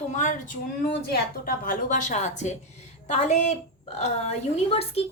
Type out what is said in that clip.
তোমার জন্য যে এতটা ভালোবাসা আছে, তাহলে ইউনিভার্স কি?